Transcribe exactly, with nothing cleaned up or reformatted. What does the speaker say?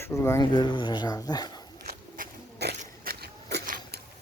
Şuradan görür herhalde.